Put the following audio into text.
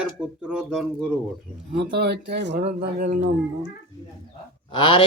পুত্র দন গুরু বটে। হ্যাঁ, তো ওইটাই ভরদ্বাজের নম্বর। আর।